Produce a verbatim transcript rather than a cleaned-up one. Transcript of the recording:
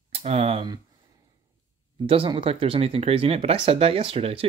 Um, it doesn't look like there's anything crazy in it, but I said that yesterday too.